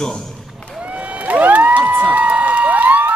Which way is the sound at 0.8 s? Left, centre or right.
Right.